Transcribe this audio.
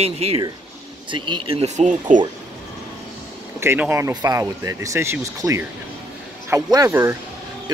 Here to eat in the food court. Okay, no harm, no foul with that. They said she was cleared. However, it